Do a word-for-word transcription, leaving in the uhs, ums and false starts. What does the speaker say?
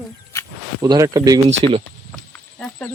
ওধার একটা বেগুন ছিল। একটা।